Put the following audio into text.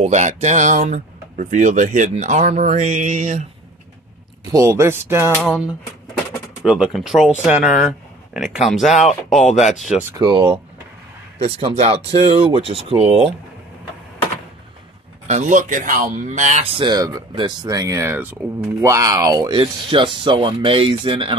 Pull that down, reveal the hidden armory, pull this down, reveal the control center, and it comes out. Oh, that's just cool. This comes out too, which is cool. And look at how massive this thing is. Wow, it's just so amazing. And